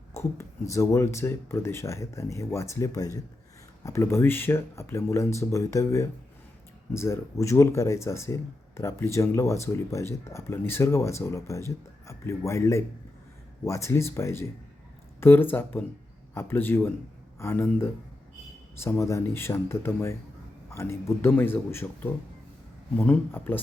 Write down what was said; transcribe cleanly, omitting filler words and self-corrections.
खूप जवळचे प्रदेश आहेत आणि हे वाचले पाहिजेत. आपलं भविष्य, आपल्या मुलांचं भवितव्य जर उज्ज्वल करायचं असेल तर आपली जंगलं वाचवली पाहिजेत, आपला निसर्ग वाचवला पाहिजेत, आपली वाईल्डलाईफ वाचलीच पाहिजे. तरच आपण आपलं जीवन आनंद, समाधानी, शांततामय आणि बुद्धमय जगू शकतो. म्हणून आपला.